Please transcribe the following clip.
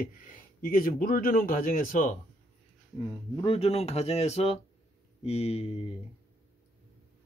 이게 지금 물을 주는 과정에서 이.